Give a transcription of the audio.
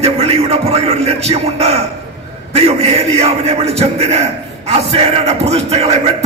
വിളിയുടെ പുറകിൽ ഒരു ലക്ഷ്യമുണ്ട്. ദൈവം ഏലിയാവിനെ വിളിച്ചെന്തിന്? അശേരയുടെ പ്രതിഷ്ഠകളെ വെട്ട.